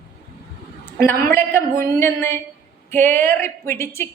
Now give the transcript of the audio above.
നമ്മളൊക്കെ മുന്നിന്ന് കയറി പിടിച്ച്.